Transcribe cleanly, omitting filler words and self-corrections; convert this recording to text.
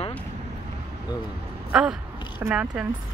Oh, the mountains.